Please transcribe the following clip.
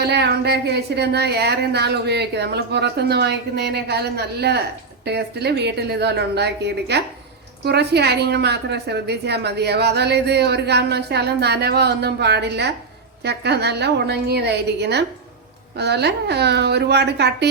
അതുപോലെ ഉണ്ടാക്കി വെച്ചിരുന്ന ഏറെ നാൾ ഉപയോഗിക്കുക. നമ്മൾ പുറത്തുനിന്ന് വാങ്ങിക്കുന്നതിനേക്കാളും നല്ല ടേസ്റ്റിൽ വീട്ടിൽ ഇതുപോലെ ഉണ്ടാക്കിയെടുക്കുക. കുറച്ച് കാര്യങ്ങൾ മാത്രം ശ്രദ്ധിച്ചാൽ മതിയാവും. അതുപോലെ ഇത് ഒരു കാരണവശാലും നനവ ഒന്നും പാടില്ല. ചക്ക നല്ല ഉണങ്ങിയതായിരിക്കണം. അതുപോലെ ഒരുപാട് കട്ടി.